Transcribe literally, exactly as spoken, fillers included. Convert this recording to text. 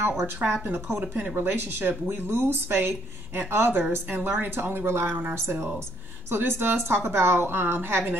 Or trapped in a codependent relationship, we lose faith in others and learning to only rely on ourselves. So this does talk about um, having